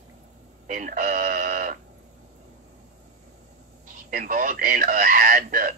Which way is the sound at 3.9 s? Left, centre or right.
Right.